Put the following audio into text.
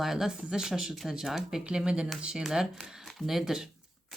Olaylar sizi şaşırtacak. Beklemediğiniz şeyler nedir?